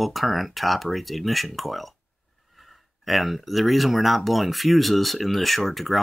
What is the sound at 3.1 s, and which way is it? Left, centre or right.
Speech, centre.